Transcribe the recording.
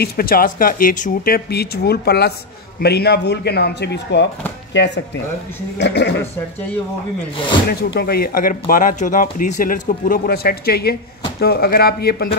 20-50 का एक सूट है, पीच वूल प्लस मरीना वूल के नाम से भी इसको आप कह सकते हैं। अगर किसी को सेट चाहिए वो भी मिल जाएगा। इतने सूटों का ये अगर 12-14 रीसेलर्स को पूरा पूरा सेट चाहिए तो अगर आप ये 15।